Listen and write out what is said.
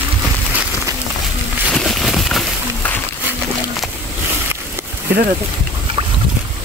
Pila na to?